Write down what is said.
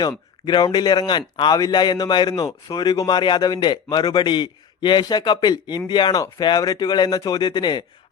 ഗ്രൗണ്ടിലിറങ്ങാൻ ആവില്ല എന്നുമായിരുന്നു സൂര്യകുമാർ യാദവിന്റെ മറുപടി. ഏഷ്യ കപ്പിൽ ഇന്ത്യയാണോ ഫേവറേറ്റുകൾ എന്ന ചോദ്യത്തിന്